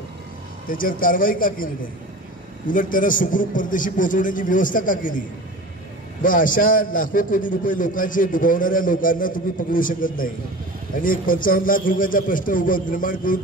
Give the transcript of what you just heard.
त्याच्यावर कारवाई का केली नाही? उलट त्यांना सुखरूप परदेशी पोहोचवण्याची व्यवस्था का केली? मग अशा लाखो कोटी रुपये लोकांचे डुबवणाऱ्या लोकांना तुम्ही पकडू शकत नाही आणि एक 55 लाख रुपयाचा प्रश्न उभा निर्माण करून.